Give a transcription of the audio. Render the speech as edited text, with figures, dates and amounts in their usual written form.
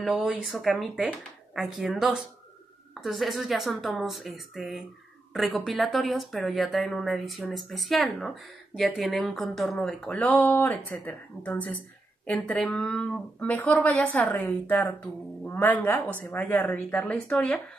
Lo hizo Kamite aquí en dos. Entonces esos ya son tomos recopilatorios, pero ya traen una edición especial, ¿no? Ya tiene un contorno de color, etcétera. Entonces, entre mejor vayas a reeditar tu manga o se vaya a reeditar la historia,